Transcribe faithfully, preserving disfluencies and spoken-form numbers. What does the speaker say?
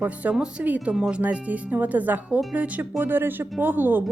По всьому світу можна здійснювати захоплюючі подорожі по глобусу.